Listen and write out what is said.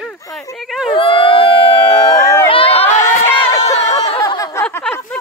Like, there goes. Oh, look out!